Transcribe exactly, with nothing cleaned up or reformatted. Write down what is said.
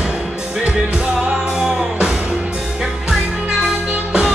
Baby, love can bring down the